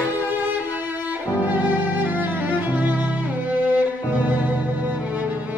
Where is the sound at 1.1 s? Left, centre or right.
Right.